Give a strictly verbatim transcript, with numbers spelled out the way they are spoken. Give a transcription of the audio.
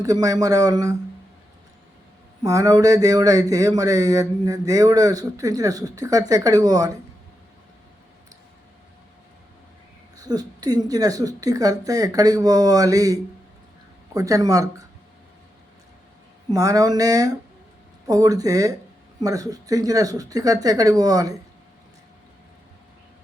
మహిమ రావాలనా? మానవుడే దేవుడు అయితే మరి దేవుడు సృష్టించిన సృష్టికర్త ఎక్కడికి పోవాలి? సృష్టించిన సృష్టికర్త ఎక్కడికి పోవాలి? Question mark. మానవున్నే పొగిడితే మరి సృష్టించిన సృష్టికర్త ఎక్కడికి పోవాలి?